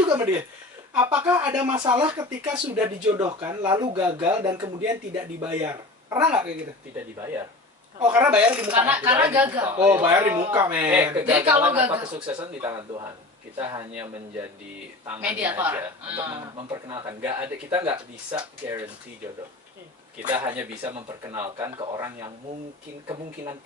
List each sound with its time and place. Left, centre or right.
0.1 s speech: centre
20.4 s speech: centre